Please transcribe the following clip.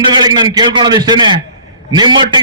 ಬಂಧುಗಳಿಗೆ ನಾನು ಕೇಳ್ಕೊಳೋದಿಷ್ಟೇನೆ, ನಿಮ್ಮೊಟ್ಟಿಗೆ.